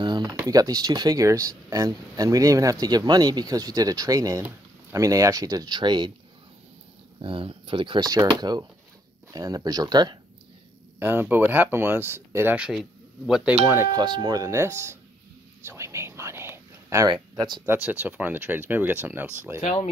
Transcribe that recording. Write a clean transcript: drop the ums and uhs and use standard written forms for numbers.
We got these two figures, and we didn't even have to give money because we did a trade-in. I mean, they actually did a trade for the Chris Jericho and the Berzerker. But what happened was, it actually, what they wanted cost more than this, so we made money. All right, that's it so far on the trades. Maybe we get something else later. Tell me.